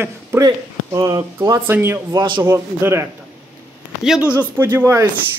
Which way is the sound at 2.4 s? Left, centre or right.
Right.